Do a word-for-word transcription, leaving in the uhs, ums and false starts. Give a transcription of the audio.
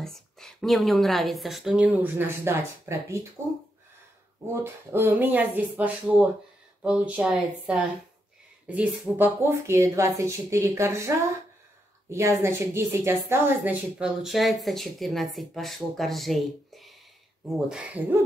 Мне в нем нравится, что не нужно ждать пропитку. Вот, у меня здесь пошло, получается, здесь в упаковке двадцать четыре коржа. Я, значит, десять осталось, значит, получается четырнадцать пошло коржей. Вот. Ну,